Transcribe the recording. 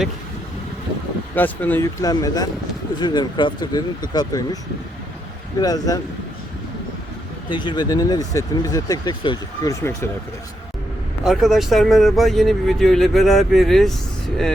Gaz pedalına yüklenmeden, özür dilerim, Crafter dedim, Ducato'ymuş. Birazdan tecrübede neler hissettiğini bize tek tek söyleyecek. Görüşmek üzere arkadaşlar. Arkadaşlar merhaba, yeni bir video ile beraberiz.